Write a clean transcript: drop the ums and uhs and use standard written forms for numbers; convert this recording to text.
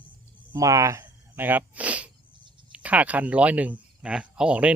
มานะครับ ค่าคัน100นะเอาออกได้